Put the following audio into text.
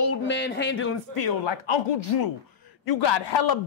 Old man handling steel like Uncle Drew. You got hella.